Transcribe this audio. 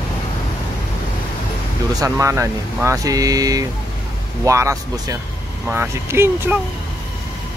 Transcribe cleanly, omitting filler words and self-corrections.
Jurusan mana ini? Masih waras busnya, masih kinclong.